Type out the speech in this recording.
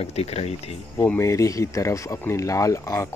दिख रही थी। वो मेरी ही तरफ अपनी लाल आंखों।